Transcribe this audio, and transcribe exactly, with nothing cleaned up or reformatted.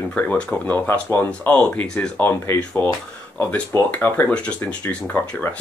Pretty much covered in all the past ones. All the pieces on page four of this book are pretty much just introducing crotchet rest.